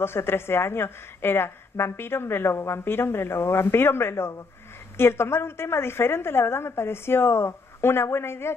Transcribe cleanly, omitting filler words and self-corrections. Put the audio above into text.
12, 13 años, era vampiro, hombre lobo, vampiro, hombre lobo, vampiro, hombre lobo. Y el tomar un tema diferente, la verdad me pareció una buena idea.